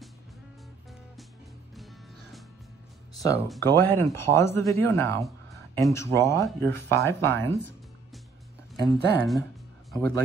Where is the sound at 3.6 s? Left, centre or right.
Centre.